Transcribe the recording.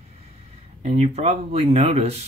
And you probably notice